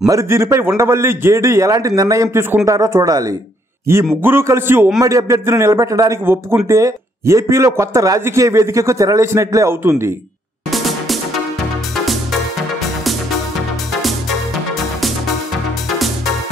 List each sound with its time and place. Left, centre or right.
0.0 s a man's voice: right
4.2 s a man's voice: right
5.0 s a man's voice: right
6.2 s a man's voice: right
10.7 s music: centre